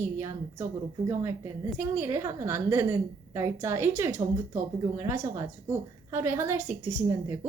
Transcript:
위한 목적으로 복용할 때는 생리를 하면 안 되는 날짜 일주일 전부터 복용을 하셔가지고 하루에 한 알씩 드시면 되고.